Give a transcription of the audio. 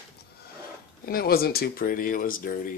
And it wasn't too pretty, it was dirty,